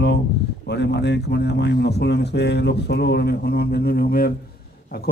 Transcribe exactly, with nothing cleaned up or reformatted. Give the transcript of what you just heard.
והרי מראה כמראה המים נפלו למכווה לא פסולו. רבי יוחנן בן נורי אומר.